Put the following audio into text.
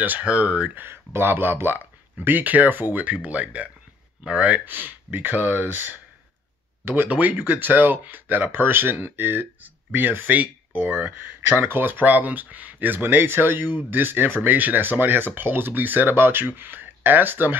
Just heard, blah, blah, blah. Be careful with people like that. All right? Because the way you could tell that a person is being fake or trying to cause problems is when they tell you this information that somebody has supposedly said about you, ask them.